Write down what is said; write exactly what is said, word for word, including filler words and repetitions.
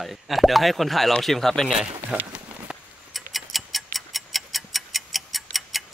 อ่ะเดี๋ยวให้คนถ่ายลองชิมครับเป็นไง